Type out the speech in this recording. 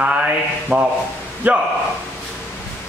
2, 1, vô.